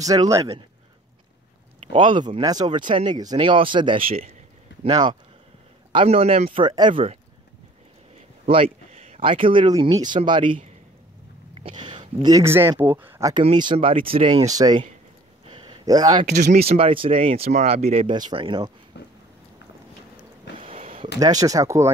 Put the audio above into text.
Said 11. All of them. That's over 10 niggas. And they all said that shit. Now, I've known them forever. Like, I could literally meet somebody. The example, I could meet somebody today and say, I could just meet somebody today and tomorrow I'd be their best friend, you know? That's just how cool I